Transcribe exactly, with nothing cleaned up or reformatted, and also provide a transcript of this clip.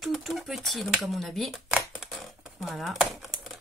Tout, tout petit. Donc à mon avis, voilà.